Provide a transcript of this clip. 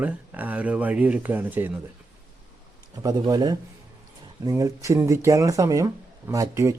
ഒരു വഴിയൊരുക്കുകയാണ് ചെയ്യുന്നത്. അപ്പം അതുപോലെ നിങ്ങൾ ചിന്തിക്കാനുള്ള സമയം മാറ്റി.